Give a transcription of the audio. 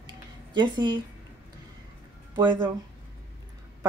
Y así puedo.